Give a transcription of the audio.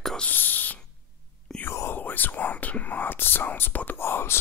Because you always want mouth sounds, but also.